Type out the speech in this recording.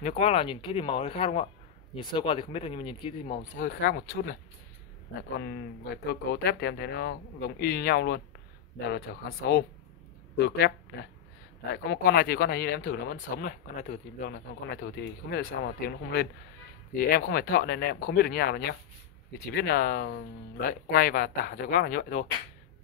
Nếu có là nhìn kỹ thì màu hơi khác đúng không ạ? Nhìn sơ qua thì không biết được, nhưng mà nhìn kỹ thì màu sẽ hơi khác một chút này. Đấy, còn về cơ cấu tép thì em thấy nó giống y như nhau luôn, đều là trở kháng 6 ohm từ kép này. Đấy, có một con này thì con này như em thử nó vẫn sống này, con này thử thì được này, còn con này thử thì không biết tại sao mà tiếng nó không lên. Thì em không phải thợ nên em không biết được như nào rồi nhá. Thì chỉ biết là đấy, quay và tả cho các bác là như vậy thôi.